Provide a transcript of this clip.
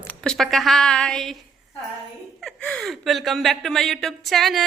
ಪುಷ್ಪಕ್ಕ, hi, welcome back to my YouTube channel.